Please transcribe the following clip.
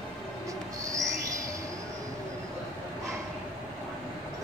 (no speech)